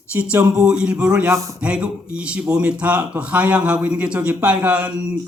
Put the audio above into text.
시점부 일부를 약 125m 하향하고 있는 게 저기 빨간